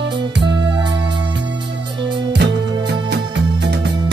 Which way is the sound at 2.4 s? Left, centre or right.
Right.